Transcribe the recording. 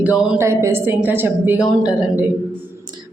Gown type వేస్తే ఇంకా చబ్బీగా ఉంటారండి.